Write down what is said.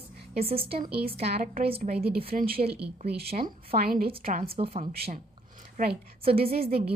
A system is characterized by the differential equation. Find its transfer function. Right. So this is the